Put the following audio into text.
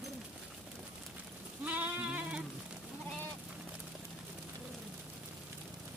(no speech)